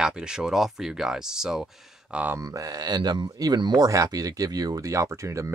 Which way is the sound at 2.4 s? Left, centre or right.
Right.